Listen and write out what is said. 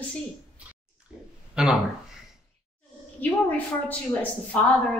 Seat. An honor. You are referred to as the father